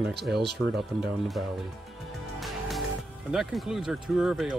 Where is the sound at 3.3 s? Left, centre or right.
Centre.